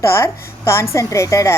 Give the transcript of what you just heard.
Are concentrated.